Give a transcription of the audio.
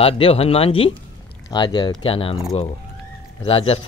देव हनुमान जी आज क्या नाम वो राजा।